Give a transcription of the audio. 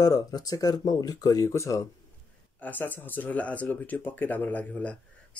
तर रक्षकका रूपमा उल्लेख गरिएको छ। आशा छ हजुरहरूलाई आजको भिडियो पक्कै राम्रो लाग्यो होला।